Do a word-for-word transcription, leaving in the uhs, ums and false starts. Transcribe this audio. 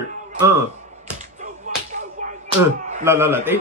Uh. Uh. La la la. They.